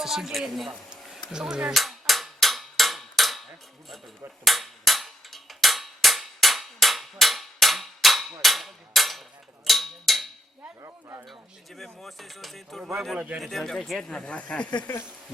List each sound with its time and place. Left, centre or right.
0.0 s speech: centre
0.7 s a sound: centre
4.4 s a sound: centre
10.8 s speech: right
11.3 s speech: centre
13.1 s speech: centre
13.4 s speech: centre